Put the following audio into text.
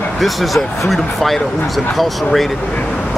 This is a freedom fighter who's incarcerated.